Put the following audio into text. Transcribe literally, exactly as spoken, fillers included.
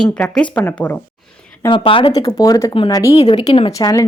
Practice பண்ண போகிறோம். நம்ம பாடத்துக்கு போகிறதுக்கு முன்னாடி இது வரைக்கும் நம்ம சேனலை.